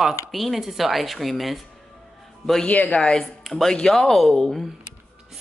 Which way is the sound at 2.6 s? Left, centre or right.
Left.